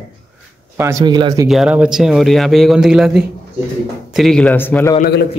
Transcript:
पाँचवीं क्लास के 11 बच्चे हैं। और यहाँ पे ये कौन सी क्लास थी? 3 क्लास, मतलब अलग अलग।